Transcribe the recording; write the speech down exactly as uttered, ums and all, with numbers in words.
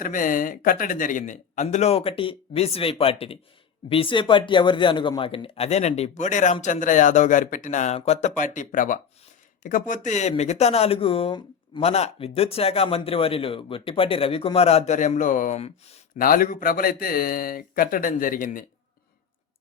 మాత్రమే కట్టడం జరిగింది. అందులో ఒకటి బీసీవై పార్టీది. బీసీవై పార్టీ ఎవరిది అనుకోమాకండి, అదేనండి బోడే రామచంద్ర యాదవ్ గారు పెట్టిన కొత్త పార్టీ ప్రభ. ఇకపోతే మిగతా నాలుగు మన విద్యుత్ శాఖ మంత్రివర్యులు గొట్టిపాటి రవికుమార్ ఆధ్వర్యంలో నాలుగు ప్రభలైతే కట్టడం జరిగింది.